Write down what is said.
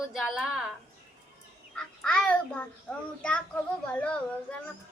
জ্বালা। আর তা খবর ভালো হবে কেন?